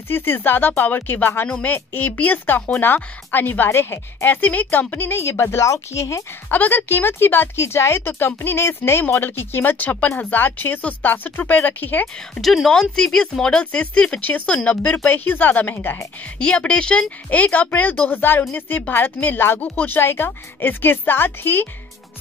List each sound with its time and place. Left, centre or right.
0.1 s speech: left
4.9 s speech: left
6.5 s speech: left
12.4 s speech: centre; by 16.0 s left
16.3 s speech: centre; by 21.6 s left